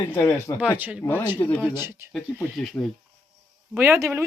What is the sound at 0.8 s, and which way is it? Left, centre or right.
Speech, right.